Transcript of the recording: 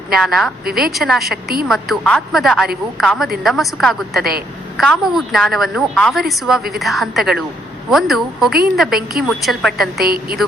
ಜ್ಞಾನ, ವಿವೇಚನಾ ಶಕ್ತಿ ಮತ್ತು ಆತ್ಮದ ಅರಿವು ಕಾಮದಿಂದ ಮಸುಕಾಗುತ್ತದೆ. ಕಾಮವು ಜ್ಞಾನವನ್ನು ಆವರಿಸುವ ವಿವಿಧ ಹಂತಗಳು. 1. ಹೊಗೆಯಿಂದ ಬೆಂಕಿ ಮುಚ್ಚಲ್ಪಟ್ಟಂತೆ ಇದು.